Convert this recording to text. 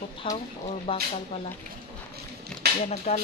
Puthaw or bakal pala. Yan, nagkala.